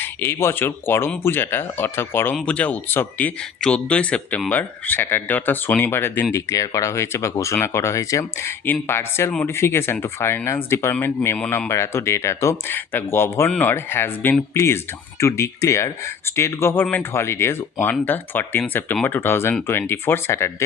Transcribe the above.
এই বছর করম পূজাটা, অর্থাৎ করম পূজা উৎসবটি 14ই সেপ্টেম্বর স্যাটারডে, অর্থাৎ শনিবারের দিন ডিক্লেয়ার করা হয়েছে বা ঘোষণা করা হয়েছে। In partial modification to Finance Department memo number এত, ডেট এত, the Governor has been pleased to declare state government holidays on the 14 September 2024 Saturday.